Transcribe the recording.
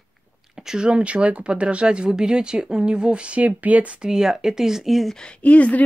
Чужому человеку подражать, вы берете у него все бедствия. Это издревле.